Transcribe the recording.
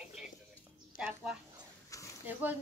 จักวะ เดี๋ยวเบิ่ง